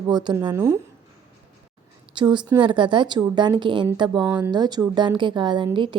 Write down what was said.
పోతున్నాను. చూస్తున్నారు కదా, చూడ్డానికి ఎంత బాగుందో. చూడ్డానికే కాదండి,